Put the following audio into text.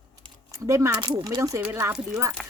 ได้มาถูกไม่ต้องเสียเวลาพอดีว่า